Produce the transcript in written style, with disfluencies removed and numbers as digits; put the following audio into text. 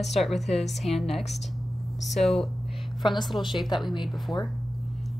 Let's start with his hand next. So from this little shape that we made before,